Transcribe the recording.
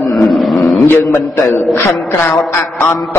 យើងមិនទៅខឹងក្រោធអអន់។